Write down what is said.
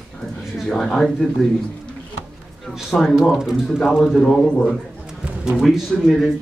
I should say, I did the signing off, but Mr. Dollar did all the work. We submitted.